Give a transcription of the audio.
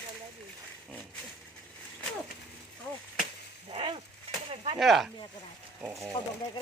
เอาแดงจะไปพัด เนี่ย เมียก็ได้ โอ้โห เอาดอกใดก็